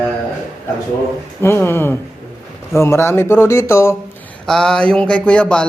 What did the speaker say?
CamSur. Oh, marami. Pero dito, yung kay Kuya Bal,